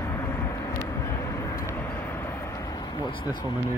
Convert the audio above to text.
What's this on the news?